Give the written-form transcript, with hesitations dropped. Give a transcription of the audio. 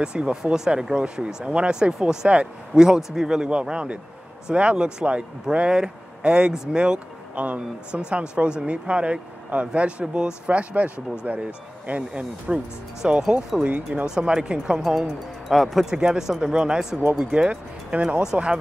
Receive a full set of groceries. And when I say full set, we hope to be really well-rounded. So that looks like bread, eggs, milk, sometimes frozen meat product, vegetables, fresh vegetables that is, and fruits. So hopefully, somebody can come home, put together something real nice with what we give, and then also have